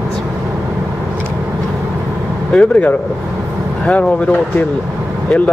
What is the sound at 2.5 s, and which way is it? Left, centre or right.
Speech, centre.